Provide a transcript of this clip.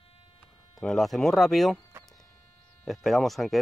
También lo hace muy rápido. Esperamos a que